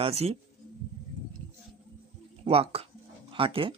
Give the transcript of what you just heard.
Does he walk? হাঁটে।